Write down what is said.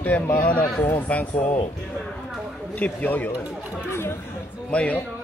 เป็นมหานครบางกอก ทิพย์เยอะๆ ไม่เยอะ。